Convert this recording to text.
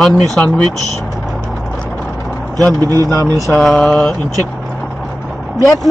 Banh mi sandwich. Yan, binili namin sa Incheck. Vietnam.